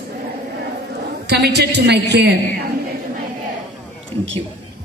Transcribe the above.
Committed to my care. Thank you.